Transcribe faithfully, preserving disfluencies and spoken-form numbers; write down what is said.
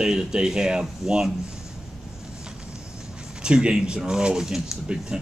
That they have won two games in a row against the Big Ten.